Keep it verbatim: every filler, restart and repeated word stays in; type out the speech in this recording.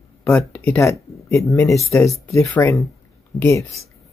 but it had, it ministers different gifts.